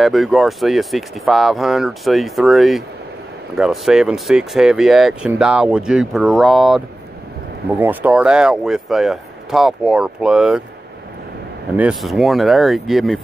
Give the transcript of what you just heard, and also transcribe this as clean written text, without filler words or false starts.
Abu Garcia 6500 C3. I got a 7.6 heavy action Daiwa Jupiter rod. We're going to start out with a topwater plug. And this is one that Eric gave me.